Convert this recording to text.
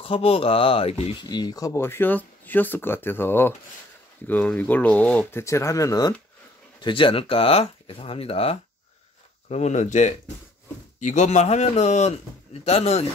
커버가 이게 이 커버가 휘었을 것 같아서 지금 이걸로 대체를 하면은 되지 않을까 예상합니다. 그러면은 이제 이것만 하면은 일단은.